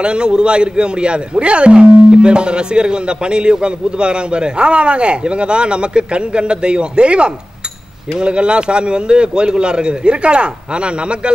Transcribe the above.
உருவாகி இருக்கவே முடியாது. முடியாதுங்க. இப்ப ரசிகர்கள் இந்த பணியிலேயே உட்கார்ந்து கூத்து பாக்குறாங்க பாரு. ஆமா ஆமாங்க. இவங்க தான் நமக்கு கண் கண்ட தெய்வம். தெய்வம். இவங்களுக்கெல்லாம் சாமி வந்து கோயிலுக்குள்ளார இருக்குது இருக்கலாம். ஆனா நமக்கெல்லாம்.